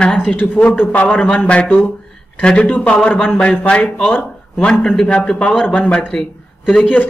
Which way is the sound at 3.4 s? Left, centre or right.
Centre.